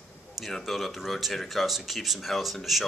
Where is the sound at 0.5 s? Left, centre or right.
Centre.